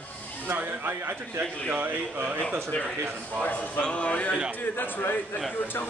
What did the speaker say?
No, I took the APEL certification. Oh yeah, you did. That's right. You were telling.